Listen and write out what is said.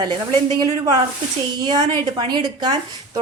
നമ്മൾ എന്തെങ്കിലും ഒരു വർക്ക് ചെയ്യാനായിട്ട്, പണിയെടുക്കാൻ.